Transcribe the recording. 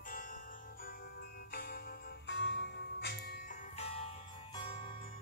(no speech)